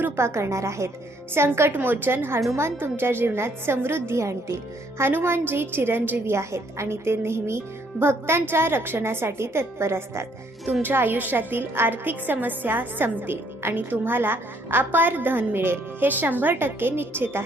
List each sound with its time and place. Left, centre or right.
0.2 s a woman's voice: right
1.3 s a woman's voice: right
5.1 s a woman's voice: right
6.3 s speech: right
10.8 s a woman's voice: right